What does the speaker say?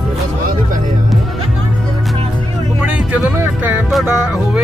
سواہ دے پیسے آ۔ اوہ بڑی جدوں نا ٹائم تہاڈا ہووے۔